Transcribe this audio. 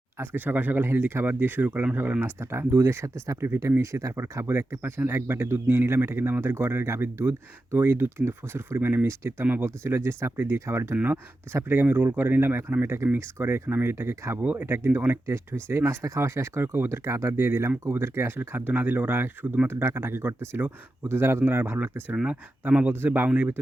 আজকে সকাল সকাল হেলদি খাবার দিয়ে শুরু করলাম সকালের নাস্তাটা। দুধের সাথে সাপড়ি পিঠা মিশিয়ে তারপর খাবো। দেখতে পাচ্ছেন এক বাটি দুধ নিয়ে নিলাম, এটা কিন্তু আমাদের ঘরের গাভীর দুধ। তো এই দুধ কিন্তু প্রচুর পরিমাণে মিষ্টি। তো আমার বলতেছিল যে সাপড়ি দিয়ে খাওয়ার জন্য, তো সাপড়িটাকে আমি রোল করে নিলাম। এখন আমি এটাকে মিক্স করে এখন আমি এটাকে খাবো। এটা কিন্তু অনেক টেস্ট হয়েছে। নাস্তা খাওয়া শেষ করে কবুতরকে আদা দিয়ে দিলাম। কবুতরকে আসলে খাদ্য না দিলে ওরা শুধুমাত্র ডাকাডাকি করতেছিল, ওদের জ্বালাতন আর ভালো লাগতেছিল না। তো আমার বলতেছে বাউনের ভিতরে।